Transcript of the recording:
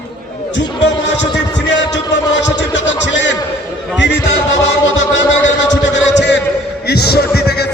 যুগ্ম মহাসচিব, সিনিয়র যুগ্ম মহাসচিব যখন ছিলেন, তিনি তার বাবার মতো গ্রামে গ্রামে ছুটে বেড়েছেন। ঈশ্বরদী থেকে।